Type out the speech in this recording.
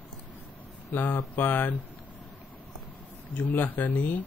8. Jumlahkan ni.